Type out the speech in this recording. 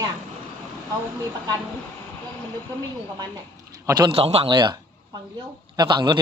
เขามีประกันก็มันก็ไม่ยุ่งกับมันเนี่ย เอาชนสองฝั่งเลยเหรอ ฝั่งเดียว แล้วฝั่งนู้น